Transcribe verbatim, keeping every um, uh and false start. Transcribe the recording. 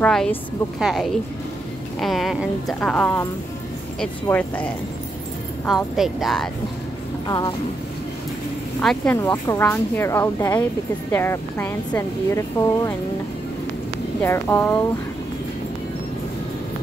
Price bouquet, and um, it's worth it. I'll take that. Um, I can walk around here all day because there are plants and beautiful, and they're all.